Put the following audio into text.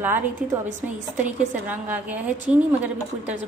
चला रही थी तो अब इसमें इस तरीके से रंग आ गया है। चीनी मगर अभी पूरी तरह से।